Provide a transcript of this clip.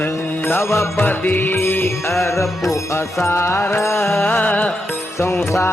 तव पदी अर्पु असार संसार.